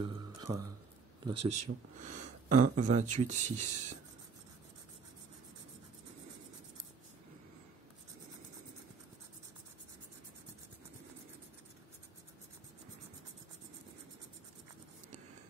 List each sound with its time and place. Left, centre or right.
0.0 s music: centre
1.2 s speech: right